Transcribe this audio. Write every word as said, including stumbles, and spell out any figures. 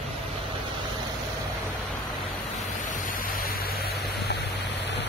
(no speech)